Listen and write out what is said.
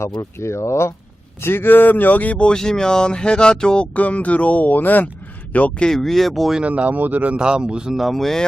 가볼게요. 지금 여기 보시면 해가 조금 들어오는 이렇게 위에 보이는 나무들은 다 무슨 나무예요?